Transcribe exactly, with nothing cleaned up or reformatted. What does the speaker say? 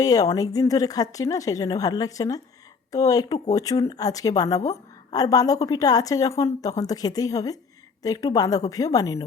অনেক দিন ধরে খাচ্ছি না, সেই জন্য ভালো লাগছে না। তো একটু কচু আজকে বানাবো, আর বাঁধাকপিটা আছে যখন তখন তো খেতেই হবে, তো একটু বাঁধাকপিও বানিয়ে নেবো।